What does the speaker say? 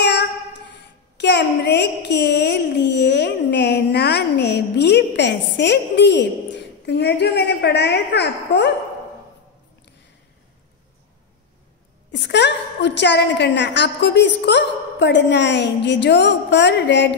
कैमरे के लिए नैना ने भी पैसे दिए। तो यह जो मैंने पढ़ा है तो आपको इसका उच्चारण करना है, आपको भी इसको पढ़ना है। ये जो ऊपर रेड।